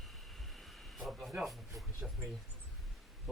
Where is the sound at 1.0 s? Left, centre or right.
Centre.